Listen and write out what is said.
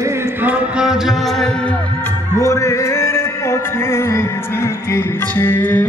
থাকা যায় ভোরের পথের দিকে।